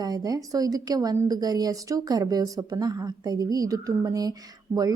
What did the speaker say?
ಇದೆ. ಸೊ ಇದಕ್ಕೆ ಒಂದು ಗರಿಯಷ್ಟು ಕರಿಬೇವು ಸೊಪ್ಪನ್ನು ಹಾಕ್ತಾಯಿದ್ದೀವಿ. ಇದು ತುಂಬಾ ಒಳ್ಳೆ.